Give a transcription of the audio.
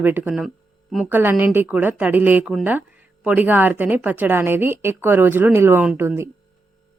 పెట్టుకున్నాం. ముక్కలన్నింటికి కూడా తడి లేకుండా పొడిగా ఆరితేనే పచ్చడి అనేది ఎక్కువ రోజులు నిల్వ ఉంటుంది.